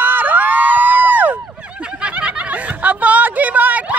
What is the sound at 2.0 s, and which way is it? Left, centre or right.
Snicker, right.